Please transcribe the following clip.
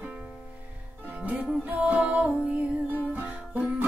I didn't know you were.